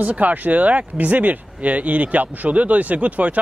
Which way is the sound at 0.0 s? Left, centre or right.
Right.